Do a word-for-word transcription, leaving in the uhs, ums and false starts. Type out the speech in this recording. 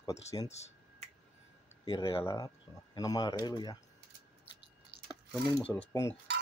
cuatrocientos. Y regalada, pues no, ya nomás arreglo ya. Yo mismo se los pongo.